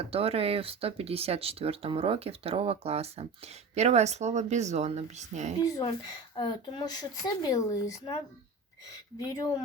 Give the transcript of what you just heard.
Которые в 154 уроке второго класса. Первое слово «бизон», объясняй. Бізон, тому що це білизна. Беремо.